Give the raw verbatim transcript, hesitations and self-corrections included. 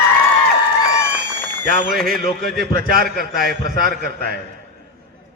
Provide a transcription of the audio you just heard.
त्यामुळे हे लोक जे प्रचार करताय, प्रसार करताय.